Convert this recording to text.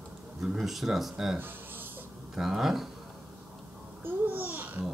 Zrobimy jeszcze raz. E. Tak? Nie. O.